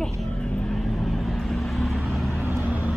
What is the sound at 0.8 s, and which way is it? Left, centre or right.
Vehicle, centre.